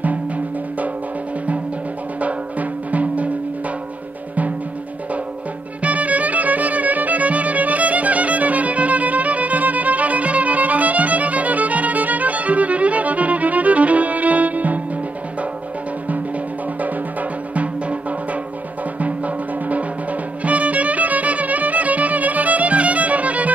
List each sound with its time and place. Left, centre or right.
2.1 s drum: right
5.8 s music: right
17.6 s music: right